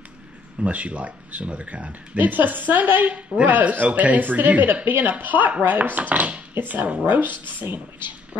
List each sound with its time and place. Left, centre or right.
0.6 s speech: right
6.5 s speech: right